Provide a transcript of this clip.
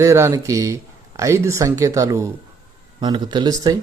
శరీరానికి 5 సంకేతాలు మనకు తెలుస్తాయి.